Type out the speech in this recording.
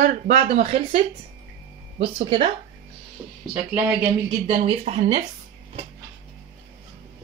بعد ما خلصت بصوا كده شكلها جميل جدا ويفتح النفس.